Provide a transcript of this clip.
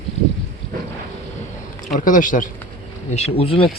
Arkadaşlar, şimdi uzun ve